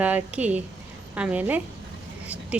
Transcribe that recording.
ಹಾಕಿ ಆಮೇಲೆ ಸ್ಟಿಚ್.